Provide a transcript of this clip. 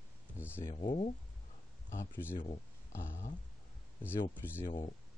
0, 1 plus 0, 1, 0 plus 0,